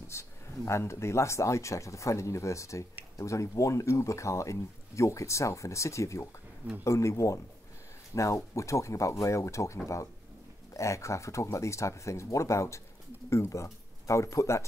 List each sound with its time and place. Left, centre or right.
0.1 s speech: left